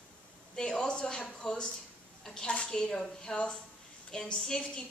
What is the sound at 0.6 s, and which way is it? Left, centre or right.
A woman's voice, centre.